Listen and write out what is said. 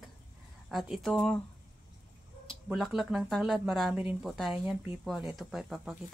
At ito, bulaklak ng tanglad, marami rin po tayo niyan, people. Ito pa ipapakita.